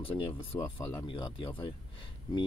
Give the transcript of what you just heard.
Urządzenie wysyła falami radiowymi.